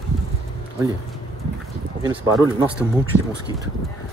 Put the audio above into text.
Olha. Tá vendo esse barulho? Nossa, tem um monte de mosquito.